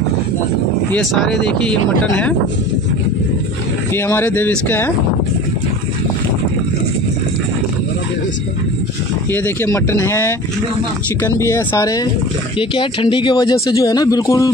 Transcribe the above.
ये सारे देखिए, ये मटन है, ये हमारे देवेश का है। ये देखिए मटन है, चिकन भी है सारे। ये क्या है, ठंडी की वजह से जो है ना बिल्कुल।